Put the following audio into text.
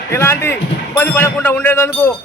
ఎలాంటి ఇబ్బంది పడకుండా ఉండేందుకు.